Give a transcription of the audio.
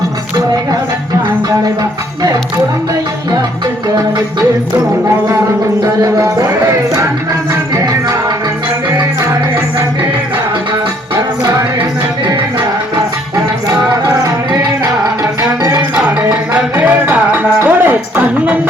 குறைகடத்தான் தலைவா. இந்த குழந்தை இல்லா பெண்களுக்கு குழந்தை வரம் தருவார். கொடை தன்னன்.